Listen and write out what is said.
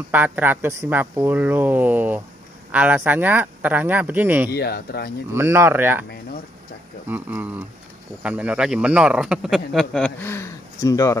450. Alasannya terahnya begini. Iya, terahnya itu menor ya. Menor cakep. Bukan menor lagi, menor. Menor. Jendor.